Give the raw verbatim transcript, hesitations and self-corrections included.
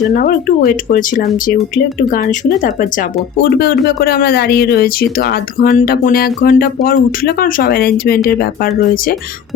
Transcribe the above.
জন্য আবার একটু ওয়েট করেছিলাম যে উঠলে একটু গান শুনে তারপর যাব। উঠবে উঠবে করে আমরা দাঁড়িয়ে রয়েছি, তো আধ ঘন্টা পৌনে এক ঘন্টা পর উঠলো, কারণ সব অ্যারেঞ্জমেন্টের ব্যাপার রয়েছে।